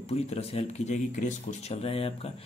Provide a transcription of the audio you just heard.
पूरी तरह से हेल्प की जाएगी। क्रैश कोर्स चल रहा है आपका।